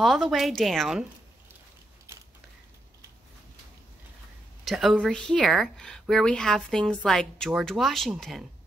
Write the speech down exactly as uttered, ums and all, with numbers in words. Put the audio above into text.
All the way down to over here where we have things like George Washington.